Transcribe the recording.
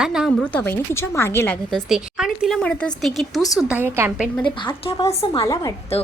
अमृता वहिनी तिच्या मागे लागत असते आणि तिला म्हणत असते की तू सुद्धा या कॅम्पेनमध्ये भाग घ्यावा असं मला वाटतं.